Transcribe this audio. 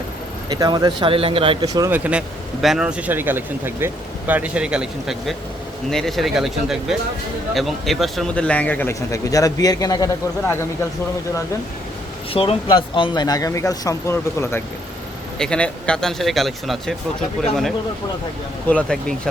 এটা আমাদের শাড়ি লেহেঙ্গার আরেকটা শোরুম। এখানে বেনারসি শাড়ি কালেকশন থাকবে, পার্টি শাড়ি কালেকশন থাকবে, নেটে শাড়ি কালেকশন থাকবে এবং এই পাশটার মধ্যে লেহেঙ্গার কালেকশন থাকবে। যারা বিয়ের কেনাকাটা করবেন, আগামীকাল শোরুমে চলে আসবেন। Showroom plus online আগামীকাল সম্পূর্ণরূপে খোলা থাকবে। এখানে কাতান শাড়ি কালেকশন আছে প্রচুর পরিমাণে, খোলা থাকবে। খোলা থাকবে।